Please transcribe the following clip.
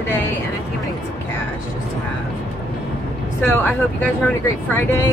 Today, and I think I'm gonna get some cash just to have. So I hope you guys are having a great Friday.